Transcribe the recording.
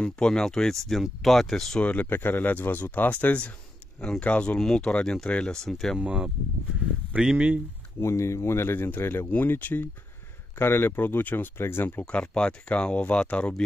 Pomi altoiți din toate soiurile pe care le-ați văzut astăzi. În cazul multora dintre ele suntem primii, unele dintre ele unicii care le producem, spre exemplu Carpatica, Ovata, Rubin.